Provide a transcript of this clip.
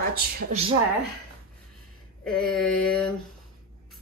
Że